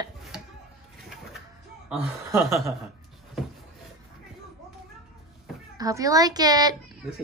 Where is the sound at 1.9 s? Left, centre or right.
Centre.